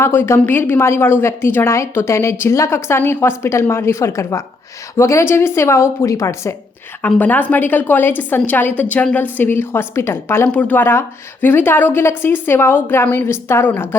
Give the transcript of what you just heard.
કોઈ ગંભીર બીમારીવાળું વ્યક્તિ જણાય તો તેને જિલ્લા કક્ષાની હોસ્પિટલમાં રિફર કરવા વગેરે જેવી સેવાઓ પૂરી પાડશે. આમ, બનાસ મેડિકલ કોલેજ સંચાલિત general civil hospital Palanpur દ્વારા વિવિધ આરોગ્યલક્ષી સેવાઓ ગ્રામીણ વિસ્તારોના.